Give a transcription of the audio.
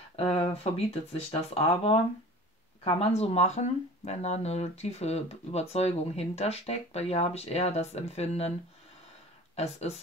Verbietet sich das aber. Kann man so machen, wenn da eine tiefe Überzeugung hintersteckt. Bei ihr habe ich eher das Empfinden, es ist